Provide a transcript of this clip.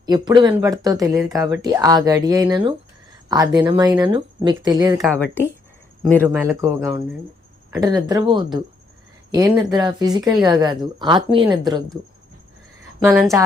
ఎప్పుడు వినబడుతుందో తెలియదు కాబట్టి, ఆ గడి అయినను ఆ దినమైనను మీకు తెలియదు కాబట్టి మీరు మెలకువగా ఉండండి. అంటే నిద్రపోవద్దు. ఏం నిద్ర? ఫిజికల్గా కాదు, ఆత్మీయ నిద్ర వద్దు. మనం.